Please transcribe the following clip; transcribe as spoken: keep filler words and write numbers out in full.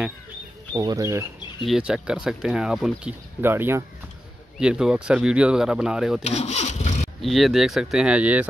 और ये चेक कर सकते हैं आप उनकी गाड़ियाँ, जिन पे वो अक्सर वीडियो वगैरह बना रहे होते हैं। ये देख सकते हैं, ये।